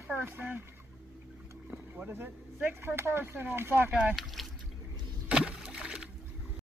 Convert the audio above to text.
Person. What is it? 6 per person on sockeye.